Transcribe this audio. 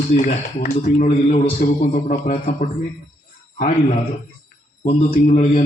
ಇದೆ. ಒಂದು ತಿಂಗಳೊಳಗೆ ಇಲ್ಲೇ ಉಳಿಸ್ಕೋಬೇಕು ಅಂತ ಕೂಡ ಪ್ರಯತ್ನ ಪಟ್ವಿ, ಆಗಿಲ್ಲ ಅದು. ಒಂದು ತಿಂಗಳೊಳಗೆ.